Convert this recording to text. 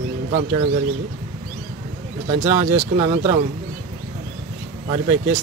Inform చేయడం జరిగింది. పంచనామా చేసుకున్న అనంతరం వారిపై కేసు.